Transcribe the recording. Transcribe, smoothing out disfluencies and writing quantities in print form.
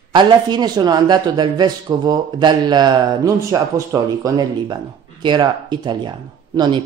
Alla fine sono andato dal vescovo, dal nunzio apostolico nel Libano, che era italiano, non